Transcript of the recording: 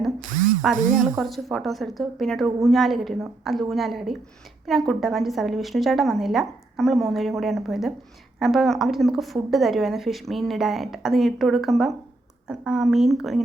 അപ്പോൾ അതിൽ ഞങ്ങൾ കുറച്ച് ഫോട്ടോസ് എടുത്തു. പിന്നെ ഒരു ഊഞ്ഞാൽ കെട്ടിയിരുന്നു, അതിൽ ഊഞ്ഞാലാടി. പിന്നെ ആ കുട്ടവഞ്ചി സവാരി വിഷ്ണു ചേട്ടൻ വന്നില്ല, നമ്മൾ മൂന്നുപേരും കൂടിയാണ് പോയത്. അപ്പോൾ അവർ നമുക്ക് ഫുഡ് തരുമായിരുന്നു, ഫിഷ് മീനിടാനായിട്ട്. അത് ഇട്ട് കൊടുക്കുമ്പം ആ മീൻ.